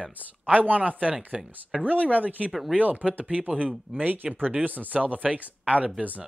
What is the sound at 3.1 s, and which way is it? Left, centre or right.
Speech, right.